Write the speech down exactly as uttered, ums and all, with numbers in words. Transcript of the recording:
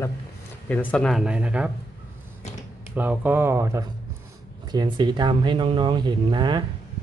เป็นลักษณะไหนนะครับ เราก็จะ เขียนสีดำให้น้องๆเห็นนะ